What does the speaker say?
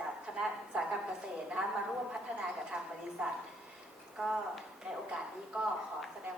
คณะอุตสาหกรรมเกษตรนะคะมาร่วมพัฒนากับทางบริษัท ก็ในโอกาสนี้ก็ขอแสดง